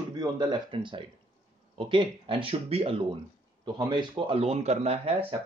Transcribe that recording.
Should be on the left hand side, okay, and should be alone. तो हमें इसको alone करना है।